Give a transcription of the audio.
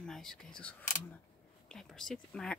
Muizenketels gevonden. Blijkbaar zit het, maar.